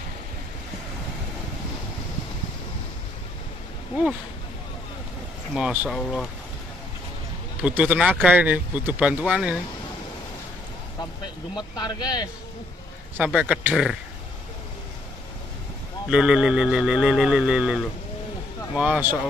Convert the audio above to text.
Masya Allah. Butuh tenaga ini, butuh bantuan ini. Sampai gemetar, guys. Sampai keder. Lo lo lo lo lo lo lo lo lo lo lo. Masya Allah.